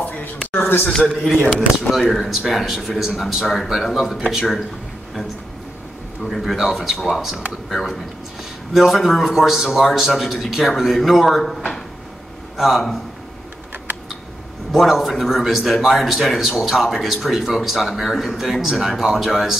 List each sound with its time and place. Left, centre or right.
0.0 s a sound: left
0.5 s a man's voice: left
0.8 s a man's voice: centre
6.2 s a man's voice: centre
12.5 s a man's voice: centre
14.7 s a man's voice: centre